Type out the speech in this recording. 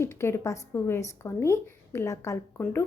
చిటికెడు పసుపు వేసుకొని ఇలా కలుపుకుంటూ.